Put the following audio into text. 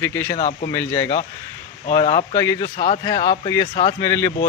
Notification आपको मिल जाएगा। और आपका ये जो साथ है, आपका ये साथ मेरे लिए बहुत।